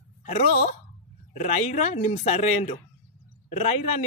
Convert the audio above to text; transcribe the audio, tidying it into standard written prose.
Raila ni mzalendo. Raila ni